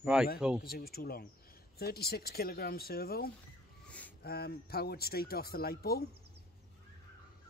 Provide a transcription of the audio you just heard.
Right, cool. Because it was too long. 36 kilogram servo, powered straight off the LiPo.